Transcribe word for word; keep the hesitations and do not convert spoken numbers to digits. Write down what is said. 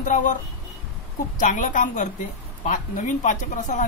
तंत्रावर खूप चांगलं काम करते. पा नवीन पाचक रसाला.